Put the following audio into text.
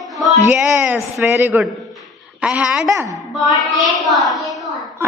Yes, very good. I had Bought a car.